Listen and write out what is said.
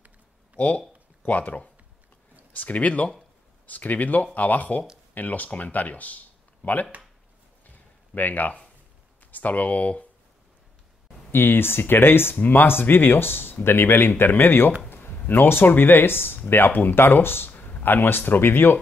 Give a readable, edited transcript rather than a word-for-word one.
o 4. Escribidlo, escribidlo abajo en los comentarios, ¿vale? Venga, hasta luego. Y si queréis más vídeos de nivel intermedio, no os olvidéis de apuntaros a nuestro vídeo.